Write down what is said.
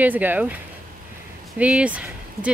Years ago, these did.